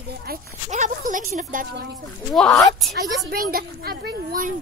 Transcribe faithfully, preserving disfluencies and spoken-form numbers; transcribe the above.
I, I have a collection of that one. What? I just bring the I bring one.